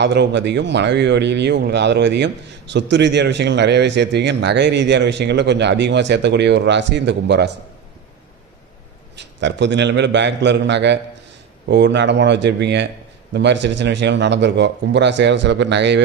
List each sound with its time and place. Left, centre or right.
0.0 s speech: right
9.1 s speech: right